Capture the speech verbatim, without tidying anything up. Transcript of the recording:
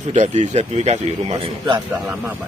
Sudah disertifikasi rumah ini? Sudah, sudah lama, Pak.